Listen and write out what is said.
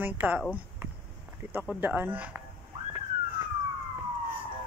Tao. Dito ako daan.